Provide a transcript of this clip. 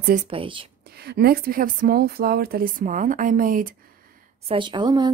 This page. Next we have small flower talisman. I made such elements.